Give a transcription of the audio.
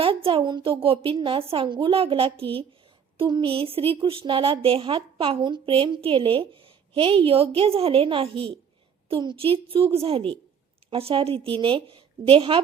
जाऊन तो गोपींना सांगू लागला की तुम्ही श्रीकृष्णाला देहात पाहून प्रेम केले हे योग्य झाले नाही, तुमची चूक झाली. अशा रीतीने देहा.